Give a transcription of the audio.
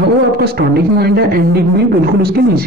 वो आपका starting point है, एंडिंग भी बिल्कुल उसके नीचे।